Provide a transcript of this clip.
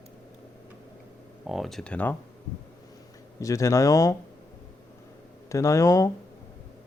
이제 되나? 이제 되나요? 되나요?